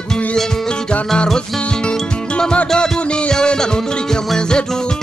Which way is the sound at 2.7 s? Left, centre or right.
Left.